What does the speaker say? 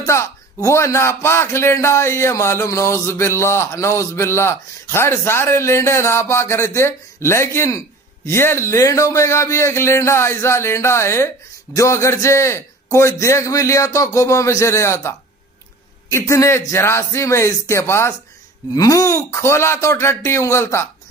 था वो नापाक लेंडा है, ये मालूम, नौज़ बिल्लाह नौज़ बिल्लाह। खैर सारे लेंडे नापाक रहते, लेकिन ये लेंडों में का भी एक लेंडा ऐसा लेंडा है जो अगर से कोई देख भी लिया तो कोमा में चले जाता। इतने जरासीम है इसके पास, मुंह खोला तो टट्टी उंगलता।